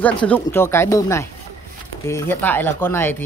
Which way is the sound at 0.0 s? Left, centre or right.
Centre.